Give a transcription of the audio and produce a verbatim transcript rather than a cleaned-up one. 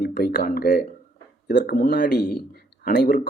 மதிப்பை காண்க. இதற்கு முன்னாடி அனைவருக்கும்.